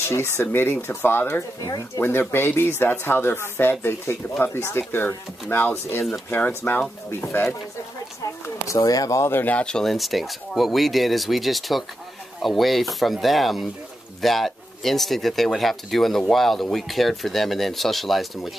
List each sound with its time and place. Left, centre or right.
0.1 s speech: left
8.6 s speech: left
9.2 s speech: left; by 18.5 s centre